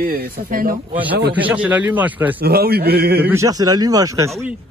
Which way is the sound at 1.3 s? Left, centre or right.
Centre.